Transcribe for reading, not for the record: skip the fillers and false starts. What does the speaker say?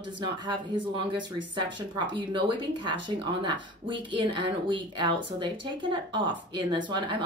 Does not have his longest reception prop. You know we've been cashing on that week in and week out, so they've taken it off in this one. I'm